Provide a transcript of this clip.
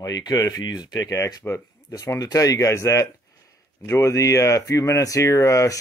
Well, you could if you use a pickaxe, but just wanted to tell you guys that. Enjoy the few minutes here.